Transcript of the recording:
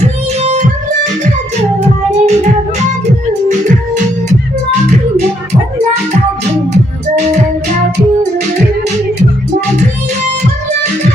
(no speech)